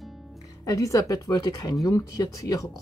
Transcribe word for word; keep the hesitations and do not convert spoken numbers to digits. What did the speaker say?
Elisabeth wollte kein Jungtier zu ihrer